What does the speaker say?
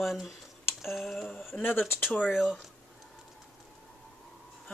Another tutorial.